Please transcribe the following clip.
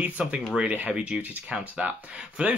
Need something really heavy duty to counter that. For those